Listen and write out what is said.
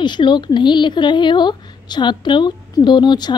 श्लोक नहीं लिख रहे हो? छात्रौ दोनों।